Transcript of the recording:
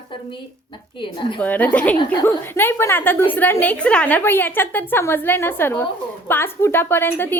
तर मी नक्की येणार. बरं, thank you. नाही, पण आता दुसरा नेक्स्ट राहणार, पण याच्यात तर समजलंय ना सर्व? हो. 5 फुटापर्यंत ती.